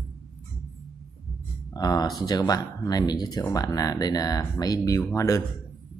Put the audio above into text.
Xin chào các bạn, hôm nay mình giới thiệu các bạn là đây là máy in bill hóa đơn.